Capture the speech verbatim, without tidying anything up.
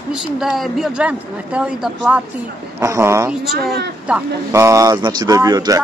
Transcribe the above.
Mislim da je bio džentlmen, hteo i da plati Aha. piće, tako. A, znači da je bio.